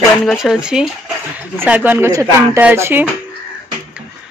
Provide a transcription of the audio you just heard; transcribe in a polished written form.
ଶାଗୁଆନ ଗଛ ଅଛି, ଶାଗୁଆନ ଗଛ ତିନିଟା ଅଛି।